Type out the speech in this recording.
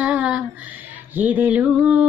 ఎదలో.